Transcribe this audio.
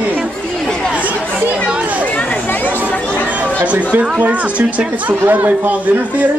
Actually, fifth place is 2 tickets for Broadway Palm Dinner Theater.